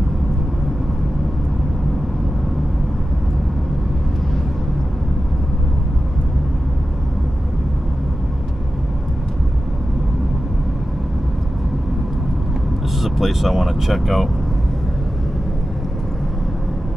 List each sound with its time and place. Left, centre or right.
13.0 s speech: centre